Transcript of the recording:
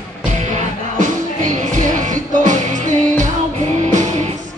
Cada um tem os seus e todos têm alguns.